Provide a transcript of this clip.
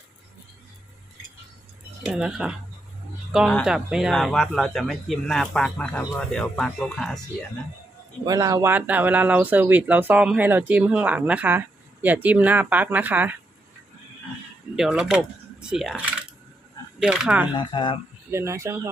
เดี๋ยวนะคะ กล้องจับไม่ได้ เวลาวัดเราจะไม่จิ้มหน้าปลั๊กนะครับเพราะเดี๋ยวปลั๊กลูกค้าเสียนะ เวลาวัดอะเวลาเรา service เราซ่อมให้เราจิ้มข้างหลังนะคะ อย่าจิ้มหน้าปลั๊กนะคะ เดี๋ยวระบบเสีย เดี๋ยวค่ะ นี่นะครับ เดี๋ยวนะช่างท